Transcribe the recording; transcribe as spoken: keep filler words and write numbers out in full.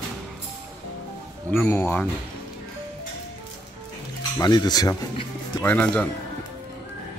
오늘 뭐 와인 많이 드세요. 와인 한 잔.